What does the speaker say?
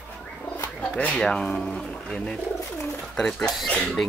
Oke, yang ini tritis gending.